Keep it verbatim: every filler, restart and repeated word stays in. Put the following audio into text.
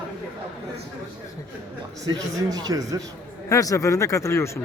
Sekizinci kezdir. Her seferinde katılıyorsunuz.